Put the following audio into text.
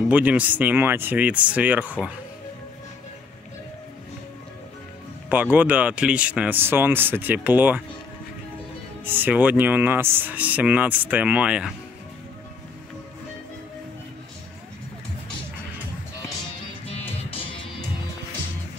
Будем снимать вид сверху. Погода отличная, солнце, тепло. Сегодня у нас 17 мая.